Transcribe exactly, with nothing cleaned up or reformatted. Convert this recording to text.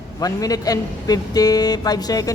one minute and fifty-five seconds.